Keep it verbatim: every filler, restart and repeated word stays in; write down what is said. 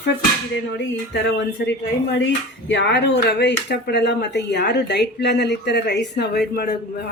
Perfect ಆಗಿದೆ ನೋಡಿ. ಈ ಥರ ಒಂದ್ಸರಿ ಟ್ರೈ ಮಾಡಿ. ಯಾರು ರವೆ ಇಷ್ಟಪಡಲ್ಲ ಮತ್ತು ಯಾರು ಡೈಟ್ ಪ್ಲ್ಯಾನಲ್ಲಿ ಇರ್ತಾರೆ, ರೈಸ್ನ ಅವಾಯ್ಡ್ ಮಾಡೋ.